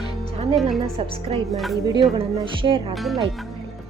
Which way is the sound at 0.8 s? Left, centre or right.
Centre.